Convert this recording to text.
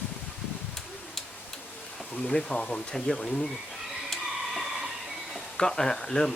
ผมยังไม่พอผมใช้เยอะกว่านี้นิดนึง ก็เริ่ม